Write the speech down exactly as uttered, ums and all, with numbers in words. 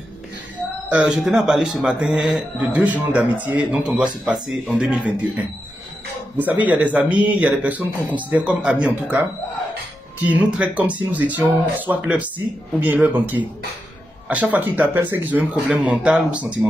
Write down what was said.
Euh, je tenais à parler ce matin de deux genres d'amitié dont on doit se passer en deux mille vingt et un. Vous savez, il y a des amis, il y a des personnes qu'on considère comme amis en tout cas, qui nous traitent comme si nous étions soit leur psy ou bien leur banquier. À chaque fois qu'ils t'appellent, c'est qu'ils ont un problème mental ou sentimental.